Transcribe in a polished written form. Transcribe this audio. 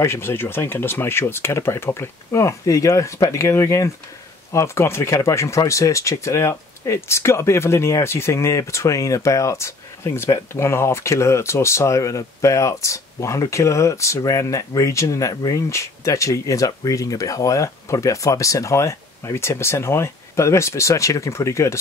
Procedure, I think, and just make sure it's calibrated properly. Well, there you go, it's back together again. I've gone through the calibration process, checked it out. It's got a bit of a linearity thing there between about, I think it's about 1.5 kilohertz or so and about 100 kilohertz, around that region, in that range. It actually ends up reading a bit higher, probably about 5% higher, maybe 10% high. But the rest of it's actually looking pretty good.